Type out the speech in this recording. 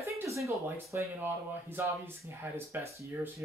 I think Dzingel likes playing in Ottawa. He's obviously had his best years here.